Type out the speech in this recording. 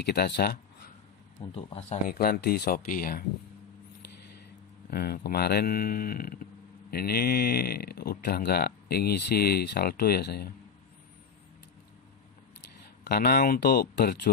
Sedikit aja untuk pasang iklan di Shopee ya. Kemarin ini udah nggak ngisi saldo ya saya, karena untuk berjualan.